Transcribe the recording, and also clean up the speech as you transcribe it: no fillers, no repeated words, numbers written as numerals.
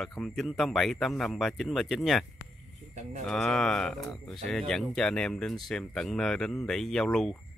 0987 853939 nha. Tôi sẽ dẫn cho anh em đến xem tận nơi, đến để giao lưu.